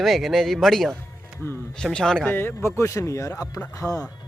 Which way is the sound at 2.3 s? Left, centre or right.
Left.